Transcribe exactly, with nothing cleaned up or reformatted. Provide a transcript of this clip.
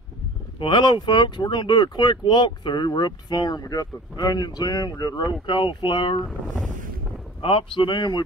Well, hello folks. We're gonna do a quick walkthrough. We're up the farm. We got the onions in. We got a row of cauliflower. Opposite end, we